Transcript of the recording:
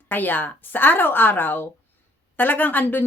Kaya sa araw-araw, talagang andun.